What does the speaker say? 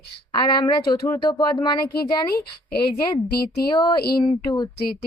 আর আমরা চতুর্থ পদ মানে কি জানি? এই যে দ্বিতীয় ইন্টু তৃতীয়।